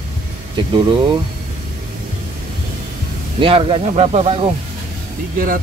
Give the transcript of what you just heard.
Cek dulu. Ini harganya berapa Pak Agung?